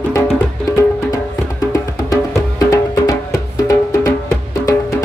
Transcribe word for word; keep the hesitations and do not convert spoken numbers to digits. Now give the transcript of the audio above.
(no speech)